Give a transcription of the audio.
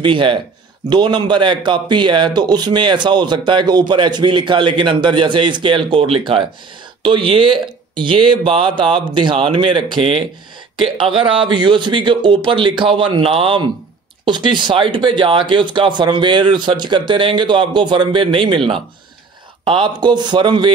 भी है, 2 नंबर है, कॉपी है, तो उसमें ऐसा हो सकता है कि ऊपर HB लिखा है लेकिन अंदर जैसे इसके एलकोर लिखा है। तो ये बात आप ध्यान में रखें कि अगर आप USB के ऊपर लिखा हुआ नाम उसकी साइट पे जाके उसका फर्मवेयर सर्च करते रहेंगे तो आपको फर्मवेयर नहीं मिलना। आपको फर्मवेयर।